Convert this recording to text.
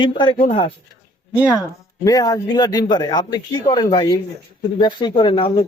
ডিম পারে কোন হাঁস? মেয়ে হাঁসগুলা ডিম পারে। আপনি কি করেন ভাই? শুধু ব্যবসায়ী করেন না অন্য?